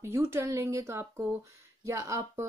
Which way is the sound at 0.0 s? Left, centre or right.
Right.